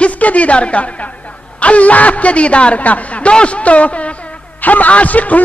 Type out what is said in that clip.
किसके दीदार का? अल्लाह के दीदार का। दोस्तों, हम आशिक।